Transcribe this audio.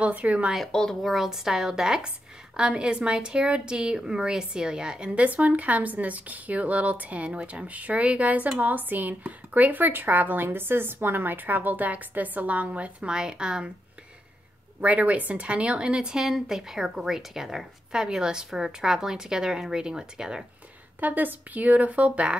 Through my old world style decks is my Tarot de Maria Celia, and this one comes in this cute little tin, which I'm sure you guys have all seen. Great for traveling. This is one of my travel decks. This along with my Rider-Waite Centennial in a tin. They pair great together. Fabulous for traveling together and reading with together. They have this beautiful back.